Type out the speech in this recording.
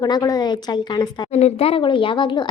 ಗುಣಗಳು ಹೆಚ್ಚಾಗಿ ಕಾಣಿಸ್ತವೆ. ನಿರ್ಧಾರಗಳು ಯಾವಾಗಲೂ.